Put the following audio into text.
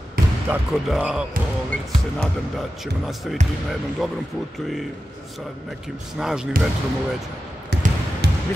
Tako da se nadam da ćemo nastaviti na jednom dobrom putu i sa nekim snažnim vetrom u leđa.